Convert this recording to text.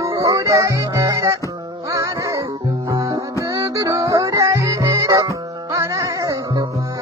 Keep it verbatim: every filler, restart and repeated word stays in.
(no speech)